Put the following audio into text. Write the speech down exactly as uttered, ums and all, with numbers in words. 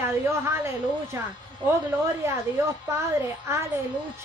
A Dios, aleluya. Oh, gloria a Dios, Padre, aleluya.